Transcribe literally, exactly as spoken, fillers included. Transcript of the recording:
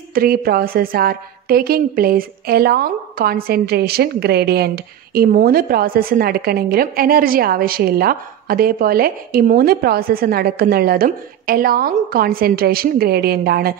Three process are taking place along concentration gradient. ഈ മൂന്ന് process നടക്കണമെങ്കിലും energy ആവശ്യമില്ല. അതേപോലെ ഈ മൂന്ന് പ്രോസസ്സ് നടക്കുന്നുള്ളതും along concentration gradient ആണ്.